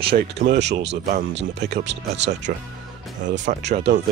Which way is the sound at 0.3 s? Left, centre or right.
Right.